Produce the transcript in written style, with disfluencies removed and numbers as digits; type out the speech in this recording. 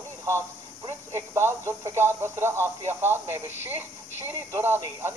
Khan, Prince Iqbal, Zulfikar Basra, Asiya Khan, Mehwish Sheikh, Shiri Durrani.